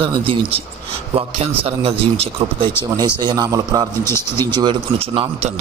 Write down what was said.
దీవించి వాక్యానుసారంగా జీవించే కృప దయచేయమని యేసయ్య నామములో ప్రార్థించి స్తుతించి వేడుకొనుచున్నాం తండ్రి.